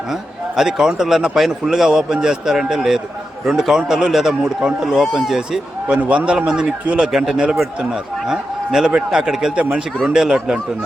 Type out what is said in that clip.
అది కౌంటర్లు అన్న పైన ఫుల్గా ఓపెన్ చేస్తారంటే లేదు. 2 కౌంటర్లు లేదా 3 కౌంటర్లు ఓపెన్ చేసి కొన్ని వందల మందిని క్యూలో గంట నిలబెడుతున్నారు. నిలబెట్టి అక్కడికి వెళ్తే మనిషికి 2 లడ్లు అంటున్నారు.